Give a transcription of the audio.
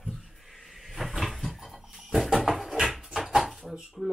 Spüler.